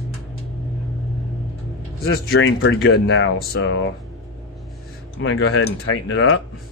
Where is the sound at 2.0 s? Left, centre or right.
Left.